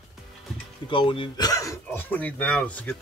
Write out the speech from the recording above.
I think all we need now is to get